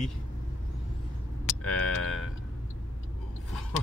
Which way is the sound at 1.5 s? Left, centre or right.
Left.